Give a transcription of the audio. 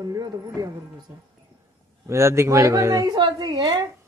तो बुढ़िया पर। मेरे दादी की मेरे को नहीं सोची है।